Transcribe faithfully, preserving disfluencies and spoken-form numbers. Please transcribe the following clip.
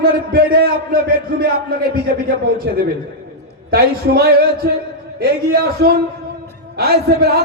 আপনার বেডে, আপনার বেডরুমে আপনাকে বিজেপিকে পৌঁছে দেবে। তাই সময় হয়েছে, এগিয়ে আসুন, আইএসএফ এর হাত।